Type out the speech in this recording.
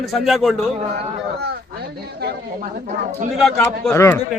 సంధ్యా gold ముందుగా కాపు.